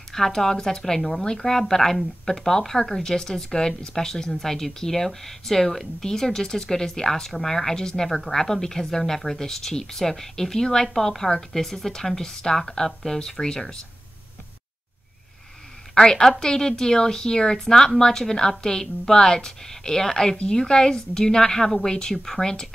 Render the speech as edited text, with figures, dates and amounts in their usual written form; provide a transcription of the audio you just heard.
Hot dogs, that's what I normally grab, but the Ballpark are just as good, especially since I do keto. So these are just as good as the Oscar Mayer. I just never grab them because they're never this cheap. So if you like Ballpark, this is the time to stock up those freezers. All right, updated deal here. It's not much of an update, but if you guys do not have a way to print